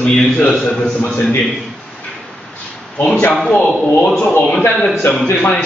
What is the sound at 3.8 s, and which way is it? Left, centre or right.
Speech, left.